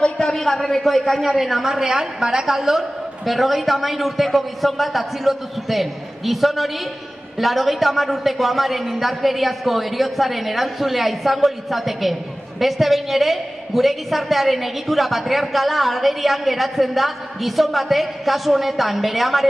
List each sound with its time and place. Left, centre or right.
0.0 s a sound: left
0.4 s a man's voice: centre
1.2 s a woman's voice: centre